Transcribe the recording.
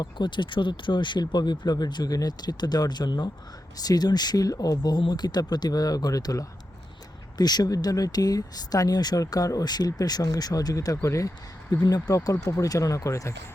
লক্ষ্য হচ্ছে চতুর্থ শিল্প বিপ্লবের যুগে নেতৃত্ব দেওয়ার জন্য সৃজনশীল ও বহুমুখিতা প্রতিভা গড়ে তোলা। বিশ্ববিদ্যালয়টি স্থানীয় সরকার ও শিল্পের সঙ্গে সহযোগিতা করে বিভিন্ন প্রকল্প পরিচালনা করে থাকে।